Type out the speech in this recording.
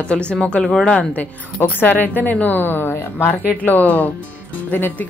తులసి మొక్కలు కూడా అంతే. ఒకసారి అయితే నేను మార్కెట్లో అది నెత్తి.